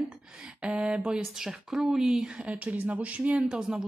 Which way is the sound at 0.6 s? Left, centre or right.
Centre.